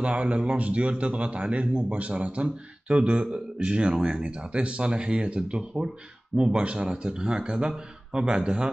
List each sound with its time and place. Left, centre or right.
0.0 s a man's voice: right